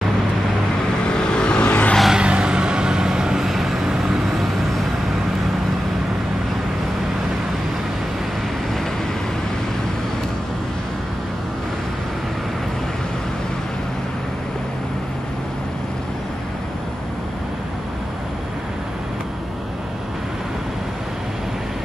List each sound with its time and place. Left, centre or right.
1.0 s vehicle: left
1.6 s vehicle: left
2.1 s vehicle: right
3.4 s vehicle: centre
3.7 s vehicle: right